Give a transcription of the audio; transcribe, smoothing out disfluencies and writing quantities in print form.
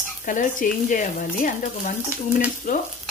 Colour change అవ్వాలి. అంటే ఒక 1 to 2 మినిట్స్లో.